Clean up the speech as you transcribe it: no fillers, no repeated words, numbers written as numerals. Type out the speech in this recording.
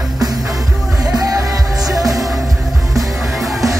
Go ahead and jump.